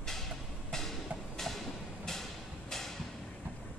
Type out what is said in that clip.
(no speech)